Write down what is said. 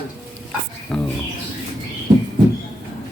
Oo.